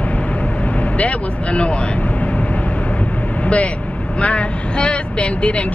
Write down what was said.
That was annoying. But my husband didn't.